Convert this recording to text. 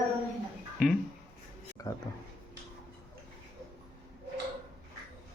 ખાતો.